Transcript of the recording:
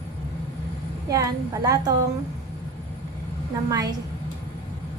Yan, balatong na may